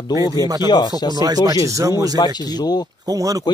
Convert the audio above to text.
Pedrinho Matador Veio aqui, ó, você ficou com nós, aceitou Jesus, batizamos ele aqui. batizou. Ficou um ano.